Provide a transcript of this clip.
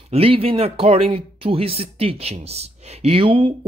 Living according to his teachings, you